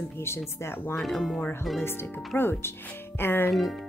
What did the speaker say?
Patients that want a more holistic approach. And